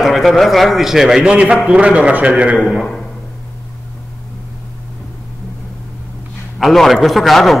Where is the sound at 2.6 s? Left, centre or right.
Centre.